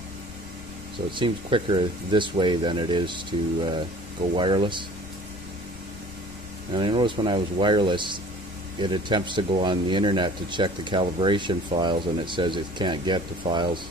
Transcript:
So it seems quicker this way than it is to go wireless. And I noticed when I was wireless, it attempts to go on the internet to check the calibration files, and it says it can't get the files.